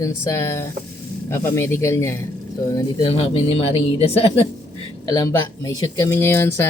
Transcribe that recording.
Dun sa papamedical niya. So, nandito naman kami ni Maring Ida sa Calamba. May shoot kami ngayon sa